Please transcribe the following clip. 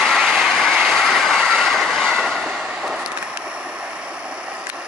(no speech)